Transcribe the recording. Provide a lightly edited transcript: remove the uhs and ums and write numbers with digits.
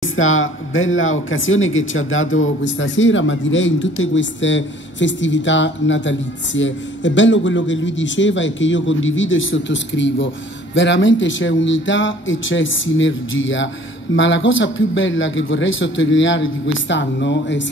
Questa bella occasione che ci ha dato questa sera, ma direi in tutte queste festività natalizie. È bello quello che lui diceva e che io condivido e sottoscrivo. Veramente c'è unità e c'è sinergia, ma la cosa più bella che vorrei sottolineare di quest'anno è